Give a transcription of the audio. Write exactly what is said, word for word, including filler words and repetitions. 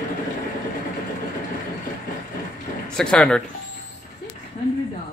Six hundred. Six hundred dollars.